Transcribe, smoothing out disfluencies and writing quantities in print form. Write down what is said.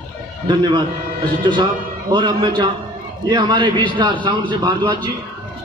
धन्यवाद SHO साहब। और अब मैं ये हमारे 20 स्टार साउंड से भारद्वाज जी।